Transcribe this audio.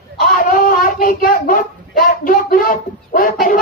और वो आदमी के गुट जो ग्रुप वो परिवार।